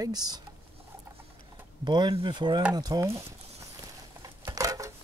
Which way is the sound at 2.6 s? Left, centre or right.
Centre.